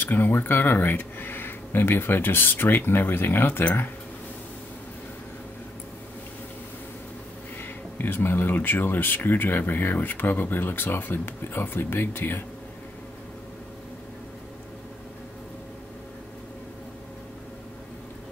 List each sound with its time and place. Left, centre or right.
0.0 s speech: left
7.6 s speech: left